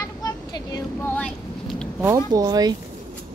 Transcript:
Work to do, boy. Oh boy.